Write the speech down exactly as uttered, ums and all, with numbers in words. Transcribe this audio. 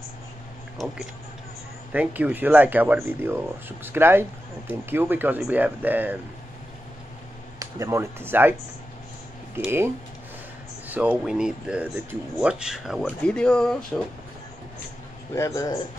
Okay, thank you. If you like our video, subscribe, and thank you because we have the the monetize again, so we need uh, that you watch our video. So we have a.